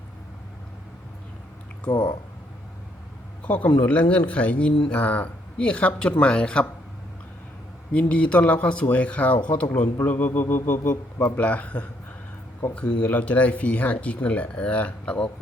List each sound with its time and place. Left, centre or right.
1.9 s speech: left
3.4 s speech: left
7.9 s speech: centre